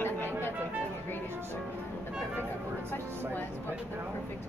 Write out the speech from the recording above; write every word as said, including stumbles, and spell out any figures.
I think that's a, that's a great answer. The perfect, the question was, what would the perfect